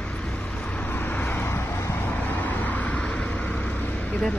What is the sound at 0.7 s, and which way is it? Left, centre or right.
Vehicle, left.